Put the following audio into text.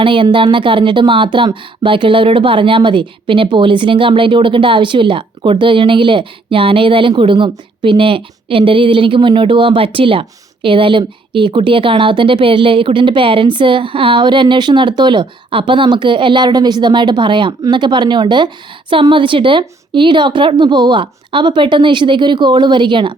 എന്താണെന്നൊക്കെ അറിഞ്ഞിട്ട് മാത്രം ബാക്കിയുള്ളവരോട് പറഞ്ഞാൽ മതി. പിന്നെ പോലീസിലും കംപ്ലൈൻറ്റ് കൊടുക്കേണ്ട ആവശ്യമില്ല. കൊടുത്തു കഴിഞ്ഞിട്ടുണ്ടെങ്കിൽ ഞാനേതായാലും കുടുങ്ങും. പിന്നെ എന്റെ രീതിയിൽ എനിക്ക് മുന്നോട്ട് പോകാൻ പറ്റില്ല. ഏതായാലും ഈ കുട്ടിയെ കാണാത്തതിന്റെ പേരിൽ ഈ കുട്ടീന്റെ പേരൻസ് ഒരു അന്വേഷണം നടത്തുമല്ലോ, അപ്പം നമുക്ക് എല്ലാവരോടും വിശദമായിട്ട് പറയാം എന്നൊക്കെ പറഞ്ഞുകൊണ്ട് സമ്മതിച്ചിട്ട് ഈ ഡോക്ടർ അവിടെ നിന്ന് പോവുക. അപ്പോൾ പെട്ടെന്ന് ഇഷിതയ്ക്ക് ഒരു കോള് വരികയാണ്.